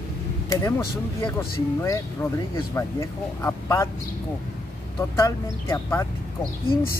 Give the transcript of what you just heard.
Tenemos un Diego Sinhue Rodríguez Vallejo apático, totalmente apático,